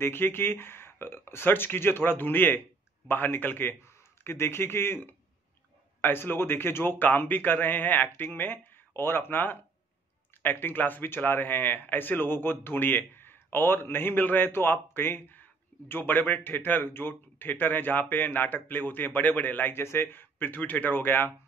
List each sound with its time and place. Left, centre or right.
0.0 s a man's voice: left